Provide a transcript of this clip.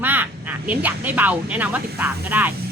มากอ่ะเน้นอยากได้เบาแนะนำว่า 13 ก็ได้